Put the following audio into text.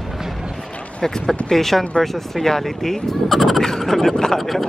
Expectation versus reality. Ulit tayo.